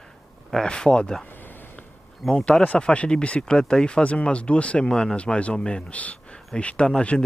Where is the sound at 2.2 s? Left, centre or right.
Centre.